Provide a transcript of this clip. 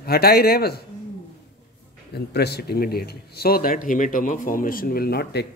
हटा ही रहे बस, and press it immediately so that hematoma formation will not take.